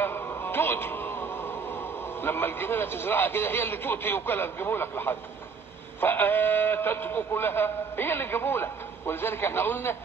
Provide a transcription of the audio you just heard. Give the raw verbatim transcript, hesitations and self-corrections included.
تؤتي. لما الجنينة تزرعها كده هي اللي تؤتي اكلها، تجيبه لك لحدك. فاتت اكلها، هي اللي تجيبه لك. ولذلك إحنا قلنا.